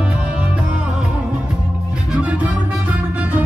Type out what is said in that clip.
Down.